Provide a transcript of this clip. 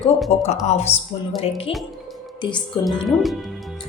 ఒక half spoon వరకు తీసుకున్నాను.